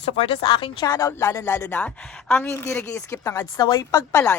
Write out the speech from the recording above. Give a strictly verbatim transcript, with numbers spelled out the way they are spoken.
Suporta sa aking channel, lalo-lalo na ang hindi nag skip ng ads, naway pagpalain.